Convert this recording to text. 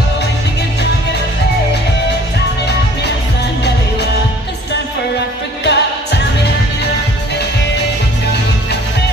When you get down, get up, eh, eh. Tsamina, mina, zangalewa. This time for Africa. Tsamina, mina, eh, eh. Waka, waka, eh.